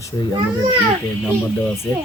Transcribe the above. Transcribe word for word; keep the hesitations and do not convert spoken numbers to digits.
অবশ্যই আমাদের ইয়েতে নাম্বার দেওয়া আছে।